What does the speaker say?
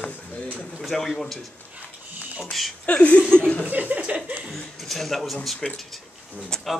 Was that what you wanted? Oh, pretend that was unscripted.